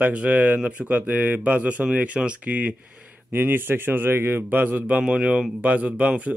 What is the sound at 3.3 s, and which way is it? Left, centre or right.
A man's voice, right.